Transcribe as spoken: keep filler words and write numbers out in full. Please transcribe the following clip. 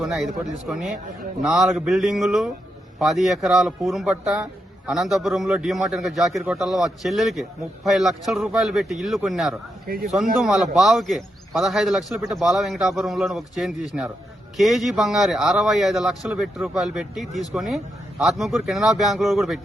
ఐదు కోట్లు తీసుకొని నాలుగు బిల్డింగులు, పది ఎకరాల పూర్వం పట్ట, అనంతపురంలో డిమార్ట్ వెనక జాకీర్ కోటల్లో ఆ చెల్లెలికి ముప్పై లక్షల రూపాయలు పెట్టి ఇల్లు కొన్నారు. సొంతం వాళ్ళ బావకి పదహైదు లక్షలు పెట్టి బాల వెంకటాపురంలో ఒక చైన్ తీసినారు. కేజీ బంగారు అరవై ఐదు లక్షలు పెట్టి రూపాయలు పెట్టి తీసుకొని ఆత్మకూరు కెనరా బ్యాంకులో కూడా పెట్టి.